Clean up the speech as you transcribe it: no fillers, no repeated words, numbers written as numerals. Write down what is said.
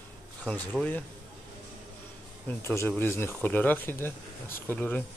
Хансгроє. Він теж в різних кольорах іде, ось кольори.